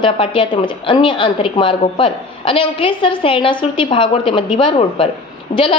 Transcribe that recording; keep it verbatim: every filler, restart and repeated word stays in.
પાટિયા તેમજ અન્ય આંતરિક માર્ગો પર અને અંકલેશ્વર શહેરના સુરતી ભાગોળ તેમજ દીવા રોડ પર જલ.